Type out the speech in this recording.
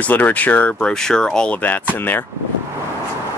Literature, brochure, all of that's in there.